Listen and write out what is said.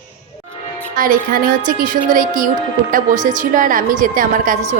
আর এখানে হচ্ছে কি সুন্দর এই কিউট কুকুরটা বসেছিল, আর আমি যেতে আমার কাছে চলে।